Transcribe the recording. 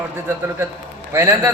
वाटते जत तालुक्यात पहिल्यांदाच.